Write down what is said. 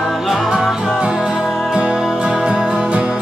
La la.